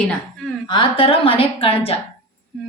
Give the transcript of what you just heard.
ಆ ತರ ಮನೆ ಕಣಜ.